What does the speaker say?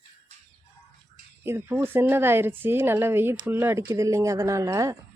இது பூ சின்னதாயிருச்சு, நல்லா வெயில் ஃபுல்லாக அடிக்குது இல்லைங்க, அதனால்.